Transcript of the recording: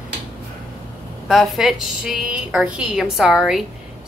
Buffett, she, or he, I'm sorry,